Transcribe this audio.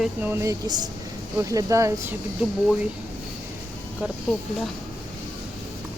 Ну, вони якісь виглядають як дубові. Картопля.